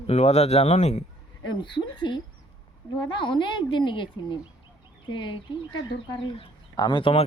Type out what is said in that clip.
লোয়াদা জানো নি? শুনছি, লোয়াদা অনেক দিন গেছি নি, সে কি এটা দরকার। আমি তোমাকে।